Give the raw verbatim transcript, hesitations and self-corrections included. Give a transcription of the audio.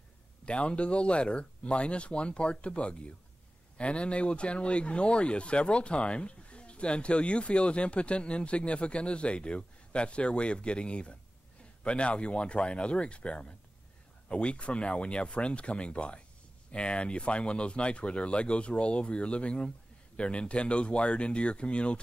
Down to the letter, minus one part to bug you. And then they will generally ignore you several times until you feel as impotent and insignificant as they do. That's their way of getting even. But now if you want to try another experiment, a week from now when you have friends coming by, and you find one of those nights where their Legos are all over your living room, their Nintendo's wired into your communal